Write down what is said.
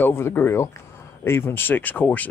Over the grill, even 6 courses.